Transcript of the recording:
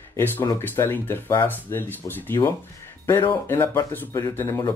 Es con lo que está la interfaz del dispositivo, pero en la parte superior tenemos la